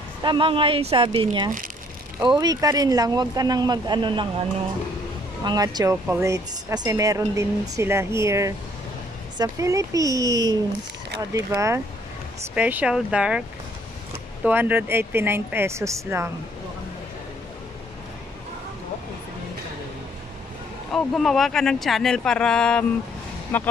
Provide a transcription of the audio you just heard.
Tama nga yung sabi niya. Uuwi ka rin lang, huwag ka nang mag-ano ng ano, mga chocolates. Kasi meron din sila here sa Philippines. O, di ba? Special dark, 289 pesos lang. Oh, gumawa ka ng channel para.